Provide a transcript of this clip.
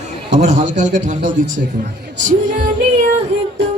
আবার হালকা হালকা ঠান্ডাও দিচ্ছে এখন। चुरा लिया है।